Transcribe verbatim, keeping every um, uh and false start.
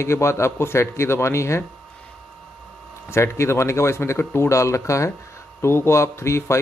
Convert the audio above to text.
के बाद आपको सेट की दबानी है। सेट की दबाने के बाद इसमें देखो टू डाल रखा है, टू को आप थ्री फाइव।